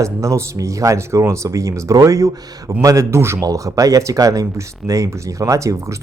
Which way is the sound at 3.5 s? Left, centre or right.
Right.